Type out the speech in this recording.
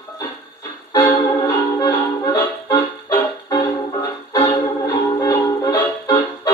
(no speech)